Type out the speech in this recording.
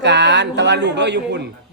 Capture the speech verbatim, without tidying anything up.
การแต่ว่าลูกเราอยู่พุ่น